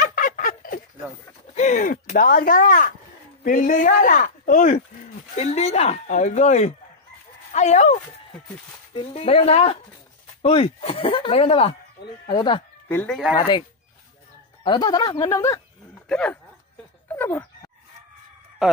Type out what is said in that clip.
Dapat ka na. Pildi ka na. Uy. Pildi ka. Agoy. Ayaw. Pildi. Dayon na. Uy. Dayon na ba? Ano ta? Pildi ka na. Matik. Ano ta? Tara, ngandam ta. Tara. Tara ba?